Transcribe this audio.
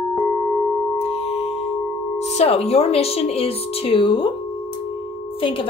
So your mission is to think of